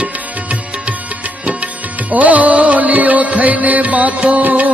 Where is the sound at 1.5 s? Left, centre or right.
Right.